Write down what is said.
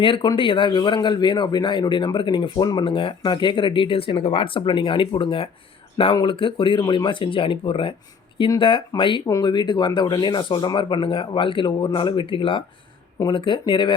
மேற்கொண்டு ஏதாவது விவரங்கள் வேணும் அப்படின்னா என்னுடைய நம்பருக்கு நீங்கள் ஃபோன் பண்ணுங்கள். நான் கேட்குற டீட்டெயில்ஸ் எனக்கு வாட்ஸ்அப்பில் நீங்கள் அனுப்பிவிடுங்க. நான் உங்களுக்கு கொரியர் மூலிமா செஞ்சு அனுப்பிவிட்றேன். இந்த மை உங்கள் வீட்டுக்கு வந்த உடனே நான் சொல்கிற மாதிரி பண்ணுங்கள். வாழ்க்கையில் ஒவ்வொரு நாளும் வெற்றிகளாக உங்களுக்கு நிறைவேற.